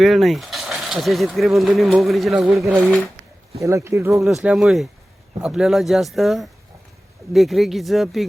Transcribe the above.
वेळ नाही. अशा शेतकरी बंधूंनी मोहगणीची लागवड करावी. याला कीड रोग नसल्यामुळे आपल्याला जास्त देखरेखीचं पीक.